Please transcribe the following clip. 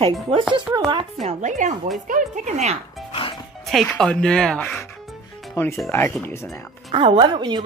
Hey, let's just relax now. Lay down, boys. Go take a nap. Take a nap. Pony says, I could use a nap. I love it when you